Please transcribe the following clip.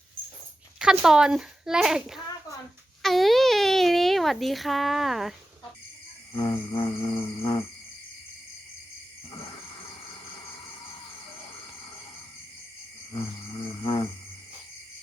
ขั้นตอนแรก เอ้ยนี่สวัสดีค่ะ